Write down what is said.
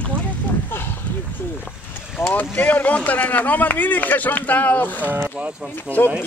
Und Georg Unterreiner, Roman Wienicke schon da auch. So.